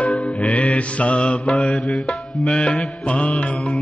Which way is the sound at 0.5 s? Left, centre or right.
Left.